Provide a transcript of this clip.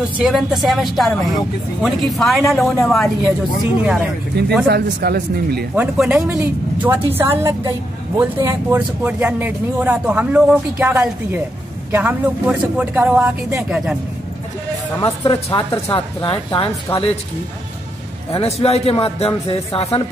जो 7th semester में है उनकी फाइनल होने वाली है, जो सीनियर है। 3-3 साल से स्कॉलरशिप नहीं मिली है। उनको नहीं मिली, चौथी साल लग गई। बोलते हैं course code generate नहीं हो रहा, तो हम लोगों की क्या गलती है? क्या हम लोग कोर्स कोड करवा के दें क्या जनरेट? समस्त छात्र छात्राएं टाइम्स कॉलेज की NSUI के माध्यम से शासन।